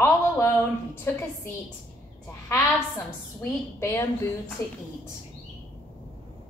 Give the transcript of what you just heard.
All alone he took a seat to have some sweet bamboo to eat.